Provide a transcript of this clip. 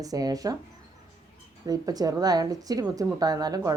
ശേഷം ഇതിപ്പോൾ ചെറുതായതുകൊണ്ട് ഇച്ചിരി ബുദ്ധിമുട്ടായിരുന്നാലും.